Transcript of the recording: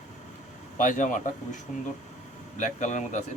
পায়জামাটা খুবই সুন্দর ব্ল্যাক কালারের মধ্যে আছে।